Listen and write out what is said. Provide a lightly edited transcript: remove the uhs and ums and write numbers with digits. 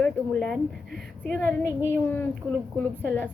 Umulan. Siguro narinig niyo yung kulob-kulob sa.